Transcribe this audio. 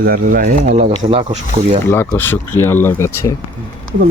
রাহে আল্লাহর কাছে লাখো শুকরিয়া। লাখো শুক্রিয়া আল্লাহর কাছে।